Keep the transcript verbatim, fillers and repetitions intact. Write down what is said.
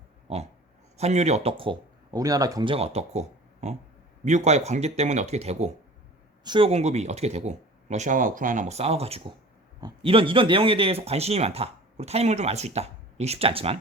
어, 환율이 어떻고 우리나라 경제가 어떻고 어? 미국과의 관계 때문에 어떻게 되고 수요 공급이 어떻게 되고 러시아와 우크라이나 뭐 싸워가지고 어? 이런 이런 내용에 대해서 관심이 많다. 그리고 타이밍을 좀 알 수 있다. 이게 쉽지 않지만.